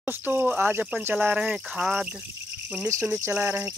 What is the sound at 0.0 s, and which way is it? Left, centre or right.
Speech, right.